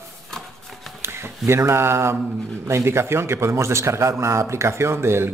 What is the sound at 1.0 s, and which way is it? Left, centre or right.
Speech, right.